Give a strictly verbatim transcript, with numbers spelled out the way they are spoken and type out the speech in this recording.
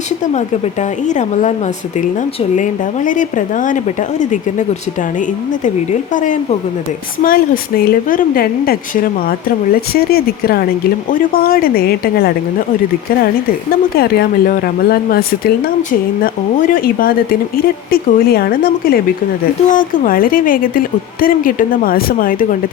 പരിശുദ്ധമാക്കപ്പെട്ട ഈ റമളാൻ മാസത്തിൽ നാം ചൊല്ലേണ്ട വളരെ പ്രധാനപ്പെട്ട ഒരു ദിക്റിനെ കുറിച്ചിട്ടാണ് ഇന്നത്തെ വീഡിയോയിൽ പറയാൻ പോകുന്നത്. അസ്മാഉൽ ഹുസ്നയിലെ വെറും രണ്ടക്ഷരം മാത്രമുള്ള ചെറിയ ദിക്റാണെങ്കിലും ഒരുപാട് നേട്ടങ്ങൾ അടങ്ങുന്ന ഒരു ദിക്റാണിത്. നമുക്കറിയാമല്ലോ, റമളാൻ മാസത്തിൽ നാം ചെയ്യുന്ന ഓരോ ഇബാദത്തിനും ഇരട്ടി കൂലിയാണ് നമുക്ക് ലഭിക്കുന്നത്. ദുആക്ക് വളരെ വേഗത്തിൽ ഉത്തരം കിട്ടുന്ന മാസമായതുകൊണ്ട്.